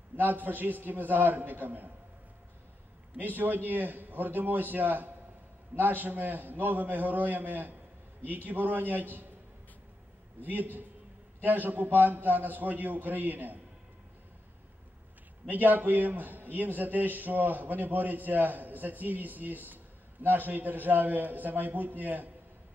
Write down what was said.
Над фашистськими загарбниками. Ми сьогодні гордимося нашими новими героями, які боронять від теж окупанта на сході України. Ми дякуємо їм за те, що вони борються за цілісність нашої держави, за майбутнє.